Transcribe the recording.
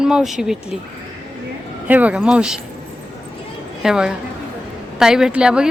मावशी भेटली. हे बघा मावशी, हे बघा ताई भेटल्या. बघितलं.